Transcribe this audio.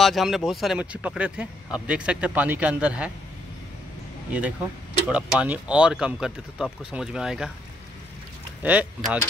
आज हमने बहुत सारे मच्छी पकड़े थे, आप देख सकते हैं पानी के अंदर है। ये देखो, थोड़ा पानी और कम कर देते तो आपको समझ में आएगा। ए भाग।